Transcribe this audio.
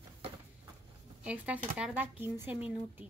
Esta se tarda 15 minutitos.